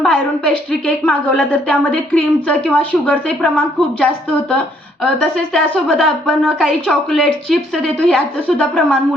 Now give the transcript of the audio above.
बाहेरून pastry cake मागवला तर त्यामध्ये क्रीमचं किंवा शुगरचे प्रमाण खूप जास्त होतं. तसेच त्यासोबत आपण काही चॉकलेट चिप्स देतो, ह्याचं सुद्धा प्रमाण.